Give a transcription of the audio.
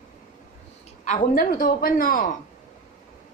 Agom dém luto pan no.